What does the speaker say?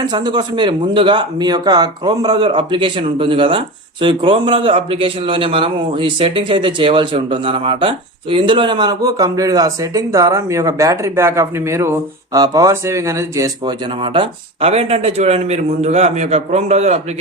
Friends, అందుకోసం మీరు ముందుగా మీ యొక్క chrome browser application ఉంటుంది కదా, సో ఈ క్రోమ్ బ్రౌజర్ అప్లికేషన్లోనే మనము ఈ సెట్టింగ్స్ అయితే చేయవలసి ఉంటుంది అనమాట. సో ఇందులోనే మనకు కంప్లీట్గా సెట్టింగ్ ద్వారా మీ యొక్క బ్యాటరీ బ్యాకప్ని మీరు పవర్ సేవింగ్ అనేది చేసుకోవచ్చు అనమాట. అవేంటంటే చూడండి, మీరు ముందుగా మీ యొక్క chrome browser application.